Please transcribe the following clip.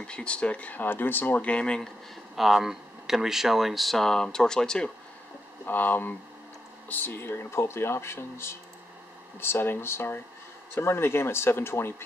Compute Stick, doing some more gaming. Going to be showing some Torchlight 2. Let's see here, going to pull up the options, the settings, sorry. So I'm running the game at 720p.